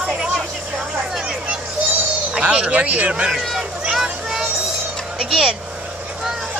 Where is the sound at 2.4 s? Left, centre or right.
Right.